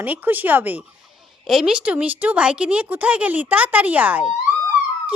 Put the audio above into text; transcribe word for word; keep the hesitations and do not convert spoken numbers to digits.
অনেক খুশি হবে। এই মিষ্টু, মিষ্টু, ভাইকে নিয়ে কোথায় গেলি? তাড়াতাড়ি আয়।